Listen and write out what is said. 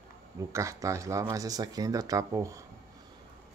Do cartaz lá, mas essa aqui ainda tá por.